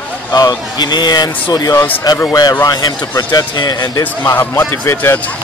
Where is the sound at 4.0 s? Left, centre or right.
Left.